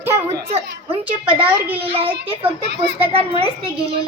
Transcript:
मोठ्या उंच उंच पदावर गेलेले आहेत, ते फक्त पुस्तकांमुळेच ते गेलेले.